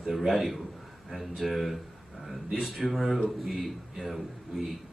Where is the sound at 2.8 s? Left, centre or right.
Centre.